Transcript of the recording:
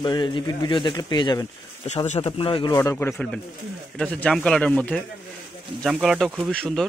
Repeat video দেখলে পেয়ে যাবেন। তো সাথে সাথে আপনারা এগুলো অর্ডার করে ফেলবেন। এটা হচ্ছে জাম কালারের মধ্যে, জাম কালারটাও খুবই সুন্দর।